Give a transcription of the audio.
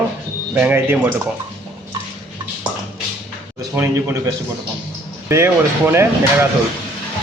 வெங்காயத்தையும் போட்டுப்போம். ஒரு ஸ்பூன் இஞ்சி பூண்டு பேஸ்ட்டு போட்டுப்போம். இதே ஒரு ஸ்பூனு மிளகாத்தூள்.